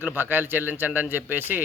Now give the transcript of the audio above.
బకాయిలు చెల్లించండి అని చెప్పేసి.